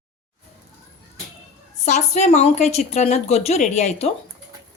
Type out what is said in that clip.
ಸಾಸಿವೆ ಮಾವಿನಕಾಯಿ ಚಿತ್ರಾನ್ನದ ಗೊಜ್ಜು ರೆಡಿ ಆಯಿತು.